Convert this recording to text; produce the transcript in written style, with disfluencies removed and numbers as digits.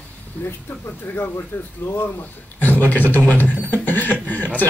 Next ಪತ್ರಿಕಾಗೋಷ್ಠಿ slow ಆಗಿ ಮಾತಾಡಿ. ಓಕೆ ಸರ್, ತುಂಬಾ.